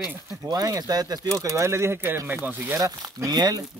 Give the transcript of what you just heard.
Juan está de testigo que yo a él le dije que me consiguiera miel.